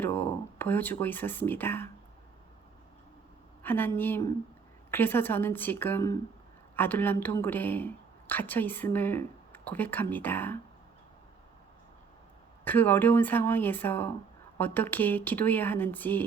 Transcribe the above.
보여주고 있었습니다. 하나님, 그래서 저는 지금 아둘람 동굴에 갇혀 있음을 고백합니다. 그 어려운 상황에서 어떻게 기도해야 하는지